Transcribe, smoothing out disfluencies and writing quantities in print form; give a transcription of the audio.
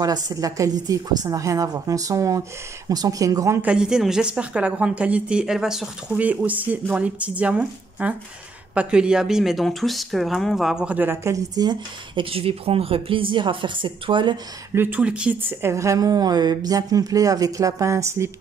Voilà, c'est de la qualité, quoi, ça n'a rien à voir. On sent qu'il y a une grande qualité, donc j'espère que la grande qualité, elle va se retrouver aussi dans les petits diamants, hein. Pas que l'IAB, mais dans tous, que vraiment on va avoir de la qualité et que je vais prendre plaisir à faire cette toile. Le toolkit est vraiment bien complet avec la pince, les